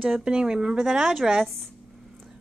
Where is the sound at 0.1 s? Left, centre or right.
Centre.